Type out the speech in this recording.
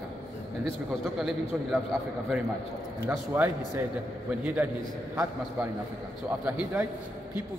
And this because Dr. Livingstone, he loves Africa very much. And that's why he said when he died, his heart must burn in Africa. So after he died, people